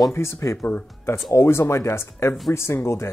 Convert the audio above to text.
One piece of paper that's always on my desk every single day.